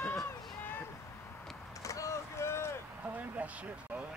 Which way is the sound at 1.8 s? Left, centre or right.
Left.